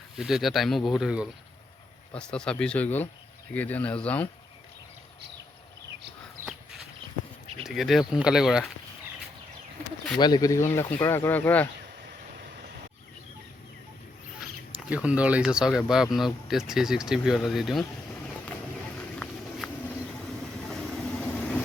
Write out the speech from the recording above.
যিটো এতিয়া টাইমো বহুত হৈ গ'ল, 5:26 হৈ গ'ল। গতিকে এতিয়া নাযাওঁ। গতিকে এতিয়া সোনকালে কৰা, মোবাইল একো থাকিব নালাগে, কৰা কৰা কৰা। কি সুন্দৰ লাগিছে চাওক। এবাৰ আপোনাক গোটেই 360 ভিউ এটা দি দিওঁ।